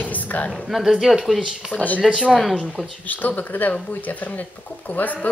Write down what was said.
Fiscale. Надо сделать codice fiscale. Для чего он нужен, codice fiscale? Чтобы, когда вы будете оформлять покупку, у вас был